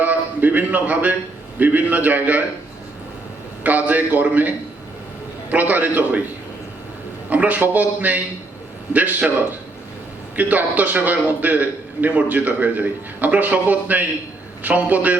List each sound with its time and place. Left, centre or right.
0.0 s a sound: right
1.5 s a man's voice: right
3.6 s a man's voice: right
7.3 s a man's voice: right
10.3 s a man's voice: right